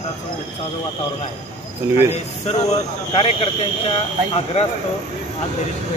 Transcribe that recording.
उत्साहाचं वातावरण आहे आणि सर्व कार्यकर्त्यांच्या आग्रहास्तव आज धैर्यशील.